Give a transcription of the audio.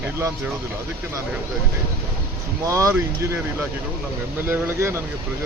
ಇಲ್ಲ ಅಂತ ಹೇಳೋದಿಲ್ಲ. ಅದಕ್ಕೆ ನಾನು ಹೇಳ್ತಾ ಇದ್ದೀನಿ, ಸುಮಾರು ಇಂಜಿನಿಯರ್ ಇಲಾಖೆಗಳು ನಮ್ಮ MLAಗಳಿಗೆ ನನಗೆ ಪ್ರೆಷರ್.